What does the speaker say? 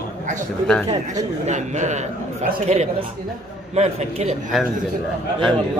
سبحان. كان احنا ما نفكر بها، ما نفكر بها. الحمد لله، الحمد لله.